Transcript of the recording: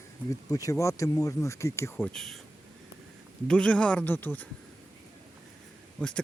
Відпочивати можна скільки хочеш. Дуже гарно тут. Ось.